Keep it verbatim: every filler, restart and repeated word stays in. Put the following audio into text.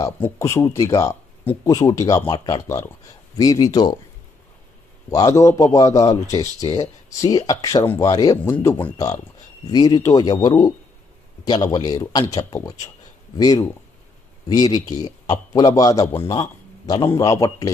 ముక్కుసూటిగా ముక్కుసూటిగా మాట్లాడతారు. వీరితో వాదోపవాదాలు చేస్తే సి అక్షరం వారే ముందు ఉంటారు. వీరితో ఎవరూ గెలవలేరు అని చెప్పవచ్చు. వీరు వీరికి అప్పుల బాధ ఉన్నా ధనం రావట్లేదు.